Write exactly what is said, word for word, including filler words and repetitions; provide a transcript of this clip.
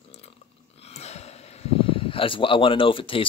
I just I want to know if it tastes.